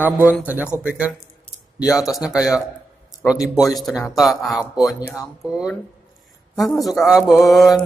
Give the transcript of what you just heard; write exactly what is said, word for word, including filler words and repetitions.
Abon. Tadi aku pikir di atasnya kayak roti boys, ternyata abon. Ya ampun. Aku nggak suka abon.